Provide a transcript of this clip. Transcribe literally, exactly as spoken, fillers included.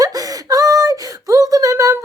Ay buldum hemen.